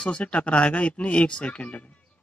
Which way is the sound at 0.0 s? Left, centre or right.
Centre.